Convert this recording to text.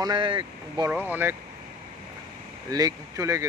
অনেক বড়, অনেক লেক চলে গেছে।